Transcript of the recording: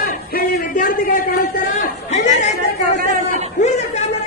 ಹಳ್ಳಿ ವಿದ್ಯಾರ್ಥಿಗಳು ಕಾಣಿಸ್ತಾರ, ಹಳ್ಳಿ ರೈತರು ಕಾಣಿಸ್ತಾರ, ಉಳಿದ.